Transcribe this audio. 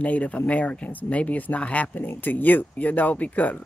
Native Americans. Maybe it's not happening to you, you know, because